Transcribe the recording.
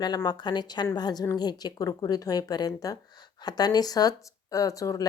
आपल्याला मखाने छान भाजून घ्यायचे कुरकुरीत होईपर्यंत. हाताने सहज चुरल्या.